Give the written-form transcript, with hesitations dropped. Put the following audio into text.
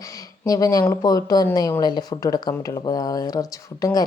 ഇനിയിപ്പോൾ ഞങ്ങൾ പോയിട്ട് വന്ന് കഴിയുമ്പോഴല്ലേ ഫുഡ് കൊടുക്കാൻ പറ്റുള്ളൂ. അപ്പോൾ വയറിറച്ച് ഫുഡും.